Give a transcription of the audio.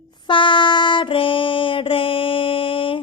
ฟาเรเร